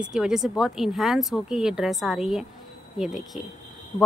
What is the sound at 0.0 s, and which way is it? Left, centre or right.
A woman's voice, centre.